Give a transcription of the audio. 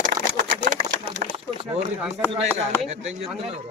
ఇంకొకటి నా దృష్టికి వచ్చినటువంటి అంగన్వాడీ కానీ.